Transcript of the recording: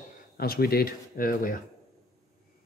as we did earlier.